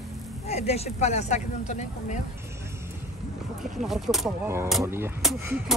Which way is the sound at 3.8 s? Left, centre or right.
Centre.